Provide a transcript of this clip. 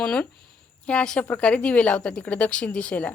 म्हणून हे अशा प्रकारे दिवे लावतात इकडे दक्षिण दिशेला.